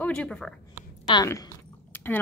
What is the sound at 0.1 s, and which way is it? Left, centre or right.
Speech, centre.